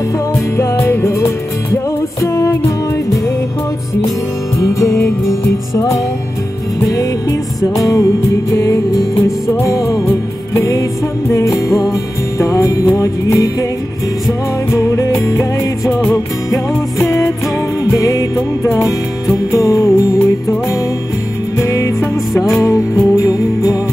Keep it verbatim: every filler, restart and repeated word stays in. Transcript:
方街道，有些愛未開始已經結束，未牽手已經退縮，未親昵過，但我已經再無力繼續。有些痛未懂得，痛都會懂，未親手抱擁過。